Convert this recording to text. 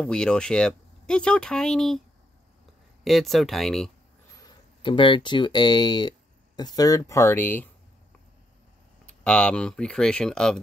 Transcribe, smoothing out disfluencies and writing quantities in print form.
Weedle ship. It's so tiny. It's so tiny. Compared to a third-party recreation of